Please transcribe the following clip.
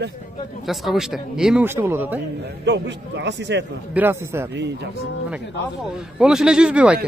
Жазга бышты. Эми бышты болуп атат, э? Жок, бышты, асы саят. Бир аз саят. Жакшы. Мынакей. Болуш эле 100бү, байке?